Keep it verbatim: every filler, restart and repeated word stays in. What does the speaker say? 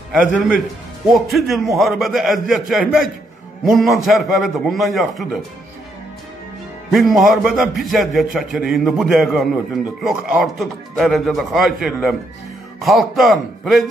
Əzilmiş otuz il müharibədə əziyyət çəkmək bundan sərfəlidir, bundan yaxşıdır. Biz müharibədən pis əziyyət çəkirik indi bu dəqiqənin özündə. Çox artıq dərəcədə xahiş edirəm. Xalqdan, prezident.